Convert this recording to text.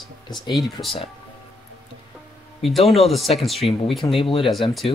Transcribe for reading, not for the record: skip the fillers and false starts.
is 80%. We don't know the second stream, but we can label it as M2.